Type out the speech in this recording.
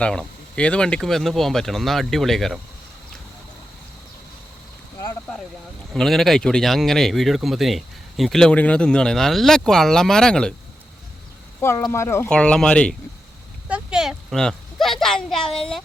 ആവണം. ഏത് വണ്ടിക്കും വന്ന് പോകാൻ പറ്റണം. എന്നാൽ അടിപൊളിയേക്കാരം. നിങ്ങളവിടെ പറയൂല. നിങ്ങളിങ്ങനെ കഴിച്ചോടി. ഞാൻ ഇങ്ങനെ വീഡിയോ എടുക്കുമ്പോഴത്തേനേ എനിക്കെല്ലാം കൂടി ഇങ്ങനെ തിന്നുകയാണ്. നല്ല കൊള്ളന്മാരാ നിങ്ങള്. കൊള്ളമാരോ? കൊള്ളന്മാരേ. ആ. കണ്ടാവല്ലേ.